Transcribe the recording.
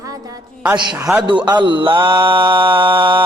আশহাদু আল্লাহ।